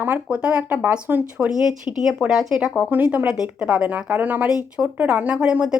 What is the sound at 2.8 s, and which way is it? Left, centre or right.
A woman's voice, centre.